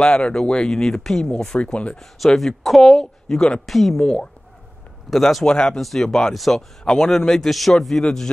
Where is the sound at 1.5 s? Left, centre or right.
Left.